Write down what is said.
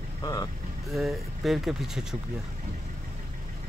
हाँ। पेड़ के पीछे छुप गया।